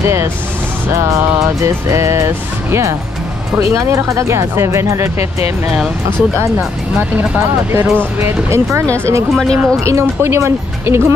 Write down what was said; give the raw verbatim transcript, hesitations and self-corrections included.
This, uh, this is, yeah. Pero ingani ra kadaghan. Yeah, seven hundred fifty milliliters. Ang sud ana, mating ra kayo. Pero in fairness, inig human nimo og inom, pwede man inig human.